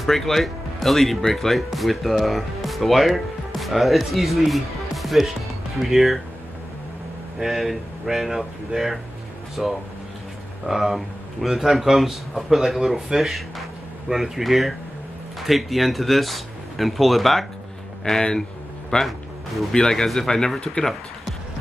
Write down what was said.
Brake light, LED brake light with the wire. It's easily fished through here and ran out through there. So when the time comes, I'll put like a little fish, run it through here, tape the end to this and pull it back, and bam, it will be like as if I never took it out.